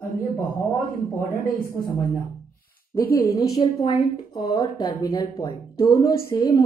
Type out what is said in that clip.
अब ये बहुत इंपॉर्टेंट है इसको समझना। देखिए, इनिशियल पॉइंट और टर्मिनल पॉइंट दोनों सेम।